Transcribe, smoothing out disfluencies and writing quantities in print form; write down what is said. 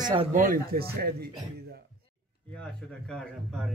Sad molim te sedi i da. Ja ću da kažem par.